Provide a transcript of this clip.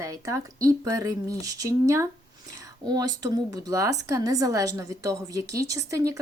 Так, і переміщення. Ось тому, будь ласка, незалежно від того, в якій частині.